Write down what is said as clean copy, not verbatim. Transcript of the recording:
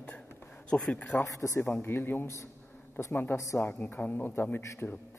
So viel Kraft des Evangeliums, dass man das sagen kann und damit stirbt.